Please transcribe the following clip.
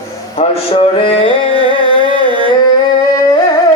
হাসরে।